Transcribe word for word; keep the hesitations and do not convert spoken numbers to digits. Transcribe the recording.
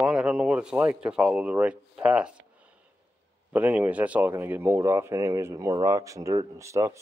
Long, I don't know what it's like to follow the right path. But anyways, that's all gonna get mowed off anyways with more rocks and dirt and stuff.